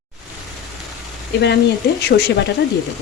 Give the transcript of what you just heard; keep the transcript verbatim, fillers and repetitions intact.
এবার আমি এতে সর্ষে বাটাটা দিয়ে দেবো।